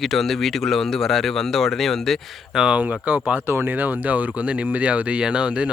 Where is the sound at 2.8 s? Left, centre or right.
Right.